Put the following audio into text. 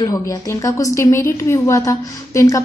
हो गया। तो इनका कुछ डिमेरिट भी हुआ था। तो इनका।